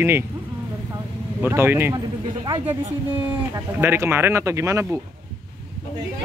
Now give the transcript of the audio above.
Ini? Baru tahu ini. Baru tahu ini. Cuma duduk-duduk aja di sini katanya. Dari kemarin atau gimana, Bu?